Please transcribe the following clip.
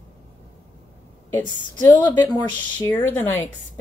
It's still a bit more sheer than I expected.